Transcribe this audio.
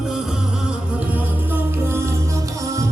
นาคราชต้องราชนาคา